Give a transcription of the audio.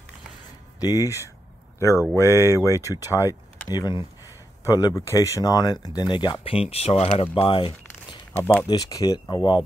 These, they're way, way too tight. Even put lubrication on it, and then they got pinched. So I had to buy, I bought this kit a while